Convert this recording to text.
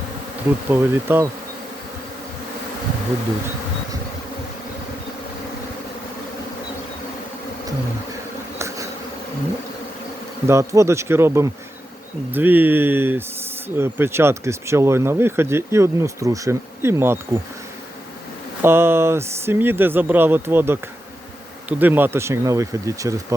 Трут повилітав. Гудуть. Так. Ну, да, отводочки робимо дві печатки з пчелою на виході і одну струшимо, і матку. А з сім'ї, де забрав отводок, туди маточник на виході через пару.